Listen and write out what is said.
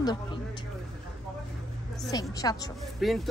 সুন্দর print, same 700। Print.